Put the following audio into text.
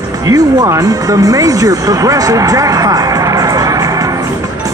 You won the major progressive jackpot.